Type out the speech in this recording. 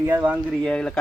எங்கேயாவது வாங்குறீங்க இல்லை?